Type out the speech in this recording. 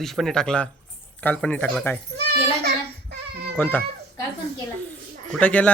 दिवशी पण नाही टाकला, काल पण नाही टाकला. काय? केला ना आज. कोणता? काल पण केला. कुठं केला?